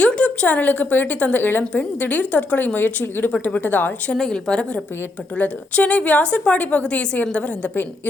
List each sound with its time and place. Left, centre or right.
0.0 s a woman's voice: left
4.1 s a woman's voice: centre